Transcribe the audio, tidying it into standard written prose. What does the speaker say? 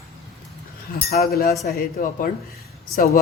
हा ग्लास आहे तो आपण 1.25.